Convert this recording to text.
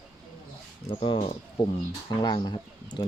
แล้วก็ปุ่มข้างล่างนะครับตัว